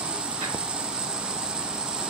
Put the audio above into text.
(no speech)